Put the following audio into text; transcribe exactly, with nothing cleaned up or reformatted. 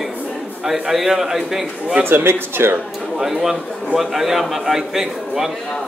I, I am, I think one, It's a mixture. I want, what I am, I think one.